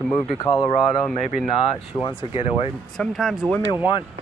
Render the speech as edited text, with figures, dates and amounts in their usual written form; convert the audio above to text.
To move to Colorado, maybe not. She wants to get away. Sometimes women want